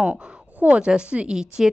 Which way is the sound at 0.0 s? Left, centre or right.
Right.